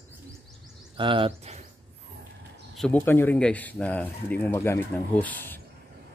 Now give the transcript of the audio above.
At subukan nyo rin guys na hindi mo magamit ng hose.